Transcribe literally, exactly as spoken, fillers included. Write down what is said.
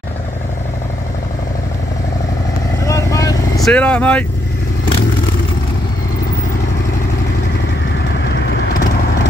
See you later, mate. See you later, mate.